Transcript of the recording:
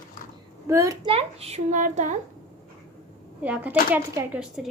Böğürtlen şunlardan. Bir dakika, teker teker göstereyim.